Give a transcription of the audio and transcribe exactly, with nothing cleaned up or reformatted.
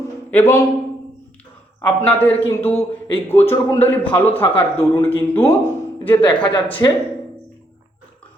এবং আপনাদের কিন্তু এই গোচর কুণ্ডলী ভালো থাকার দরুন কিন্তু যে দেখা যাচ্ছে।